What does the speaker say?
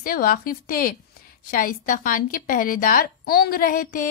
से वाकिफ थे। शाइस्ता खान के पहरेदार ओंग रहे थे।